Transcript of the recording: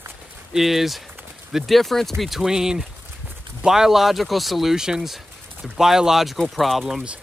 is the difference between biological solutions to biological problems.